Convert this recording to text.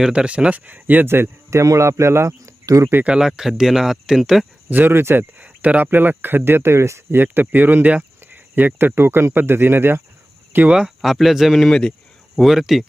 निदर्शनास येत जाईल. त्यामुळं आपल्याला तूर पिकाला खत देणं अत्यंत जरुरीचं आहे. तर आपल्याला खत देता वेळेस एक तर पेरून द्या, एक तर टोकन पद्धतीने द्या किंवा आपल्या जमिनीमध्ये वरती.